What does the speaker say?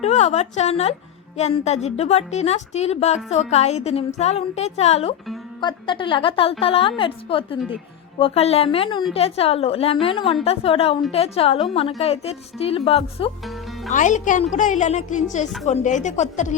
To our channel. ఎంత జిడ్డు పట్టినా స్టీల్ బాక్స్ ఒక 5 నిమిషాలు ఉంటే చాలు, కొత్తటిలాగా తలతలా మెరిసిపోతుంది. ఒక లెమన్ ఉంటే చాలు, లెమన్ వంట సోడా ఉంటే చాలు, మనకైతే steel box oil can కూడా ఇలానే క్లీన్ చేసుకోండి. అయితే కొత్తటి.